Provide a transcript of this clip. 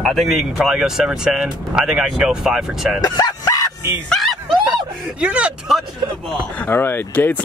I think that you can probably go 7 for 10. I think I can go 5 for 10. Easy. You're not touching the ball. All right, Gates.